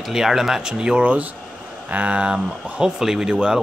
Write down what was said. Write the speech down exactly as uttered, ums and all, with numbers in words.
Italy-Ireland match in the Euros. Um, hopefully we do well.